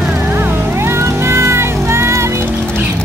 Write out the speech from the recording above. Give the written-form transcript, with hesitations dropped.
Oh, real nice, baby.